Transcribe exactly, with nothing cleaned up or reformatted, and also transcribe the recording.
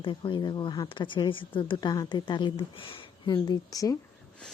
দেখো, এই দেখো হাতটা ছেড়েছে তো দুটো হাতে তালি দিচ্ছে।